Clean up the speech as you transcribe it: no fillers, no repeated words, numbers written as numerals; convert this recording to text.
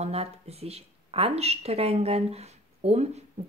Monat sich anstrengen, um